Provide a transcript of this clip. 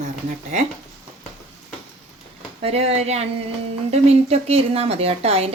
ഇറങ്ങട്ടെ. ഒരു 2 മിനിറ്റൊക്കെ ഇരുന്നാൽ മതി കേട്ടോ. അതിന്റെ.